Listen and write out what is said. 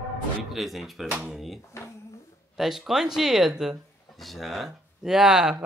Tem presente pra mim aí? Tá escondido. Já? Já.